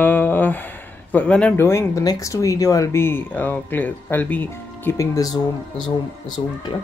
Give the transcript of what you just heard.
But when I'm doing the next video, I'll be keeping the zoom clip.